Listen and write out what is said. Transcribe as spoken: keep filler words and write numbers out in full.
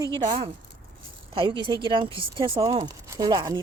색이랑 다육이 색이랑 비슷해서 별로 안.